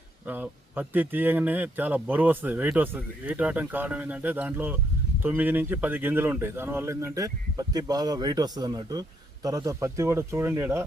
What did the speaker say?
పత్తి తీయగానే చాలా బరువు వస్తుంది, వెయిట్ వస్తుంది. వెయిట్ రావడం కారణం ఏంటంటే దాంట్లో 9 నుంచి 10 గింజలు ఉంటాయి. దానివల్ల ఏంటంటే పత్తి బాగా వెయిట్ వస్తుంది అన్నట్టు. తర్వాత పత్తి కూడా చూడండి, ఇక్కడ.